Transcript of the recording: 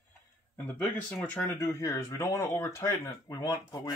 And the biggest thing we're trying to do here is we don't want to over tighten it. But we